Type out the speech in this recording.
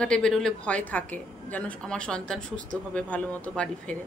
ঘাটে বেরোলে ভয় থাকে যেন আমার সন্তান সুস্থভাবে ভালো মতো বাড়ি ফেরে।